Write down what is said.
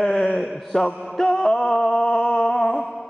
Sakta.